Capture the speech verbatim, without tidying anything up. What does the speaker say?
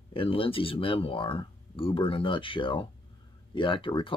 In Lindsay's memoir, Goober in a Nutshell, the actor recalls.